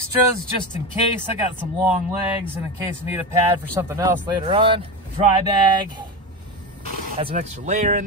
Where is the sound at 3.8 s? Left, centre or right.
Centre.